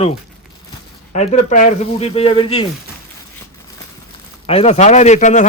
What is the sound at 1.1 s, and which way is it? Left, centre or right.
A man's voice, left.